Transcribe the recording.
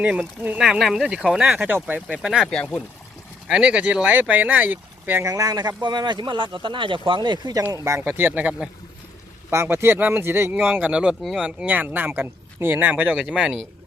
นี่มันน้ำมันสิเขาหน้าเขาเจ้าไปหน้าแปลงพุ่น อันนี้ก็จะไหลไปหน้าอีกแปลงข้างล่างนะครับว่ามันมาสิมาลัดเอาแตหน้าจากขวางนี่คือจังบางประเทศนะครับนะ บางประเทศว่ามันสิได้ย่องกันนะรถย่อนย่านน้ำกันนี่น้ำเขาเจ้าก็สิมานี่